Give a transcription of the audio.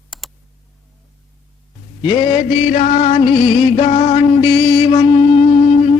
ఏదిరా నీ గాండీవం?